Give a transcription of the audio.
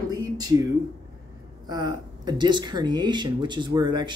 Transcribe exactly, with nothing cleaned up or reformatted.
Lead to uh, a disc herniation, which is where it actually